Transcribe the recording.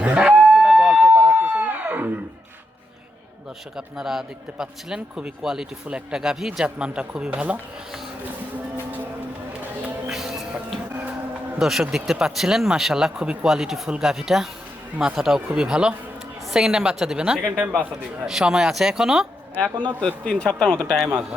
গল্প করার কিছু না। দর্শক আপনারা দেখতে পাচ্ছিলেন খুবই কোয়ালিটিফুল একটা গাভী, জাতমানটা খুবই ভালো। দর্শক দেখতে পাচ্ছিলেন মাশাআল্লাহ খুবই কোয়ালিটিফুল গাভীটা, মাথাটাও খুবই ভালো। সেকেন্ড টাইম বাচ্চা দিবে না? সেকেন্ড টাইম বাচ্চা দিবে ভাই। সময় আছে এখনো? এখনো তো 3 সপ্তাহের মতো টাইম আছে।